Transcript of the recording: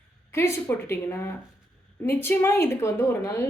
கிழிச்சு போட்டுட்டிங்கன்னா நிச்சயமாக இதுக்கு வந்து ஒரு நல்ல